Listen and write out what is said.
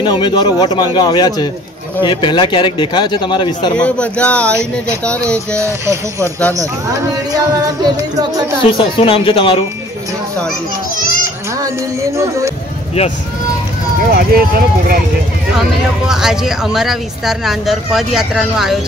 ઉમેદવારો વોટ માંગવા આવ્યા છે, એ પહેલા ક્યારેક દેખાયા છે તમારા વિસ્તારમાં? એ બધા આવીને જતા રહે છે, કશું કરતા નથી. શું નામ છે તમારું? સાજી. યસ, આજે શેનો પ્રોગ્રામ છે? અમે લોકો આજે અમારા વિસ્તારના અંદર પદયાત્રાનું આયોજન.